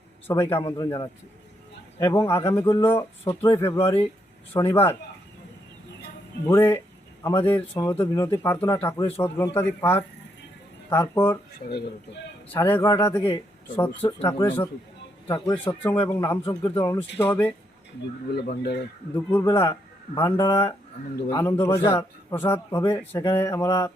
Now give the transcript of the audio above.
সবাইকে আমন্ত্রণ জানাচ্ছি। এবং আগামীকাল 17ই ফেব্রুয়ারি শনিবার ভোরে আমাদের সমবেত বিনতি প্রার্থনা, ঠাকুরের সদ্গ্রন্থাদি পাঠ, তারপর 11:30 থেকে ঠাকুরের সৎসঙ্গ এবং নাম সংকীর্তন অনুষ্ঠিত হবে। দুপুরবেলা ভান্ডারা, আনন্দবাজার প্রসাদ হবে। সেখানে আমরা।